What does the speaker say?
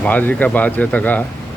సామాజిక బాధ్యతగా.